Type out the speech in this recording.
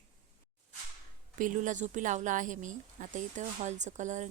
पिलूला झोपी लावलं आहे मी. आता इथं हॉलचं कलर.